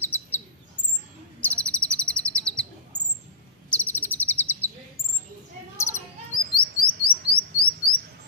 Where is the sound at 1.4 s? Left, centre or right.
Centre.